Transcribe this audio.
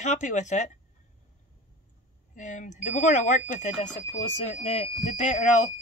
Happy with it. The more I work with it, I suppose, the better I'll